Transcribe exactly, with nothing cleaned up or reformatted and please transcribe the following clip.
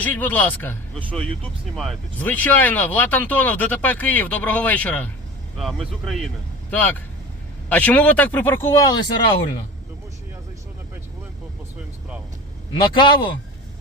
Скажіть, будь ласка. Ви що, Ютуб знімаєте? Чи? Звичайно, Влад Антонов, Д Т П Київ, доброго вечора. Да, ми з України. Так. А чому ви так припаркувалися рагульно? Тому що я зайшов на п'ять хвилин по, по своїм справам. На каву?